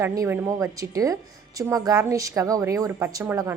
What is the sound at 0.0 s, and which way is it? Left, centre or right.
A woman's voice, centre.